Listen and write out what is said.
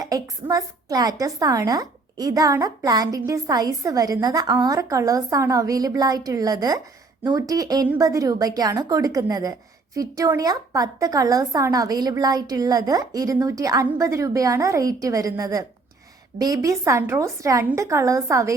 Xmas ക്ലാറ്റസ് ആണ്. ഇതാണ് പ്ലാന്റിന്റെ സൈസ് വരുന്നത്. 6 കളേഴ്സാണ് അവൈലബിൾ ആയിട്ടുള്ളത്. 180 രൂപയ്ക്കാണ് കൊടുക്കുന്നത്. ഫിറ്റോണിയ 10 കളേഴ്സാണ് അവൈലബിൾ ആയിട്ടുള്ളത്. 250 രൂപയാണ് റേറ്റ് വരുന്നത്. Baby sunrose 2 colours.